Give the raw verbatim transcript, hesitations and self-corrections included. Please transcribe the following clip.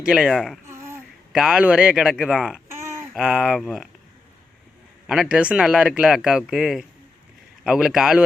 வைக்கலையா? கால் வரைய கிடக்குதான். ஆமாம், ஆனால் ட்ரெஸ் நல்லா இருக்குல்ல அக்காவுக்கு? அவங்களுக்கு கால்.